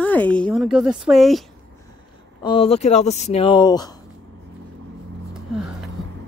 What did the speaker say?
Hi, you want to go this way? Oh, look at all the snow.